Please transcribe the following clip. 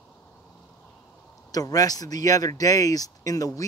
The rest of the other days in the week.